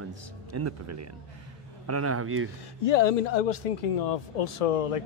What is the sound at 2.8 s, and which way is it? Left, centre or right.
Speech, left.